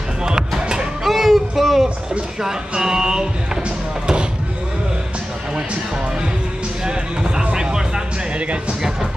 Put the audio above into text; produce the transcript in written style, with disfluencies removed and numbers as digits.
Good shot. Oh. I went too far. Sangre por sangre. Hey guys.